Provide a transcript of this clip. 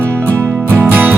(no speech)